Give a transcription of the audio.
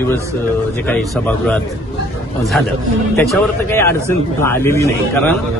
दिवस जे काही सभागृहात झालं त्याच्यावर तर काही अडचण कुठं आलेली नाही, कारण.